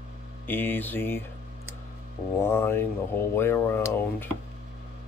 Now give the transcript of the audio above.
Easy line the whole way around.